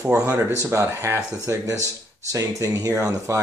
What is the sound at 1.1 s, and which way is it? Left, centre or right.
Speech, right.